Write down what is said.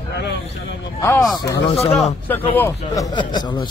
Shalom, shalom. Ah, shalom, shalom. C'est comment? Shalom.